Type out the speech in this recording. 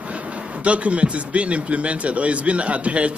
document is being implemented or is being adhered.